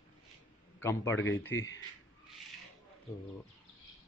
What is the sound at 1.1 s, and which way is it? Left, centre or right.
Speech, left.